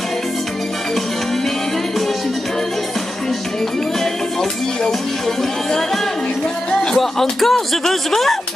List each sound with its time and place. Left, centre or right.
6.7 s music: left
7.0 s speech: centre